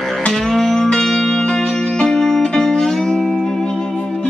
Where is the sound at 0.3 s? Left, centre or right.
Centre.